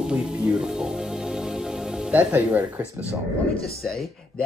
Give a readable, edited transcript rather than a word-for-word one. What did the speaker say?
Beautiful. That's how you write a Christmas song. Let me just say that.